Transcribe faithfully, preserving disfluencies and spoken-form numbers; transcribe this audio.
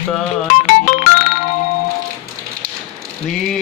നീ.